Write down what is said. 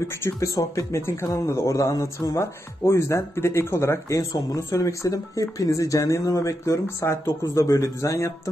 Küçük bir sohbet metin kanalında da orada anlatımı var. O yüzden bir de ek olarak en son bunu söylemek istedim. Hepinizi canlı yayınıma bekliyorum. Saat 9'da böyle düzen yaptım.